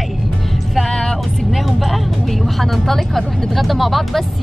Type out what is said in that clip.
فسيبناهم بقى وهننطلق هنروح نتغدى مع بعض بس.